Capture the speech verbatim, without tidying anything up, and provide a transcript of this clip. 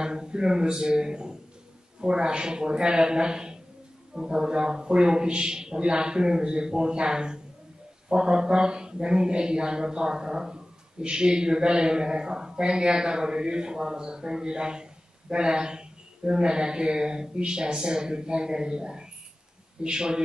Különböző forrásokból erednek, mint ahogy a folyók is a világ különböző pontján fakadtak, de mind egy irányba tartanak, és végül beleömlenek a tengerbe, vagy ahogy ő fogalmaz a könyvében, beleömlenek Isten szerető tengerébe. És hogy